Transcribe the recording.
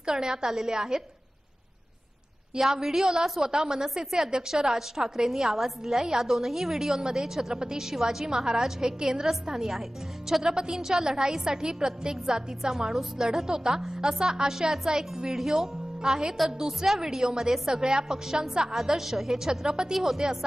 करण्यात आलेले आहेत. या व्हिडिओला स्वतः मनसेचे अध्यक्ष राज ठाकरेंनी आवाज दिलाय. या दोनही व्हिडिओंमध्ये छत्रपती शिवाजी महाराज हे केंद्रस्थानी आहेत. छत्रपतींच्या लढाईसाठी प्रत्येक जातीचा माणूस लढत होता असा आशयाचा एक व्हिडिओ आहे, तर दुसऱ्या व्हिडिओमध्ये सगळ्या पक्षांचा आदर्श हे छत्रपती होते असा.